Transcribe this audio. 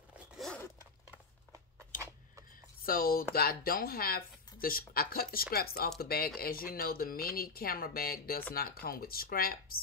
So I don't have the, I cut the scraps off the bag. As you know, the mini camera bag does not come with scraps.